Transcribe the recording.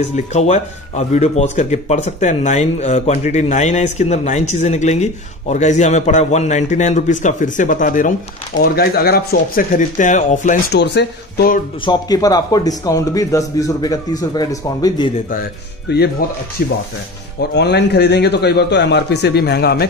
लिखा हुआ है, आप वीडियो पॉज करके पढ़ सकते हैं। 9 क्वांटिटी 9 है, इसके अंदर 9 चीजें निकलेंगी। और गाइज ये हमें पड़ा है 199 रुपीज का, फिर से बता दे रहा हूँ। और गाइज अगर आप शॉप से खरीदते हैं, ऑफलाइन स्टोर से, तो शॉपकीपर आपको डिस्काउंट भी 10-20 रुपए का, 30 रुपए का डिस्काउंट भी दे देता है। तो ये बहुत अच्छी बात है। और ऑनलाइन खरीदेंगे तो कई बार तो MRP से भी महंगा हमें।